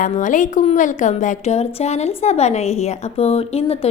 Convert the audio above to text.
അലൈക്കും, welcome back to our channel Sabana Yahiya. അപ്പോൾ ഇന്നത്തെ